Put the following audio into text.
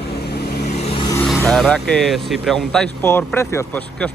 La verdad que si preguntáis por precios, pues ¿qué os